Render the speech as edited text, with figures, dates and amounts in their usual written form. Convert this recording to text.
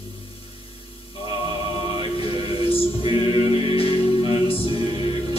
I gets weary and sick.